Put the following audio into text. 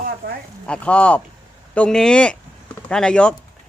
ครอบ ตรงนี้ ท่านนายก